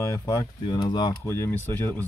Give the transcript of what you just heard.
Je fakt, jo, na záchodě myslel, že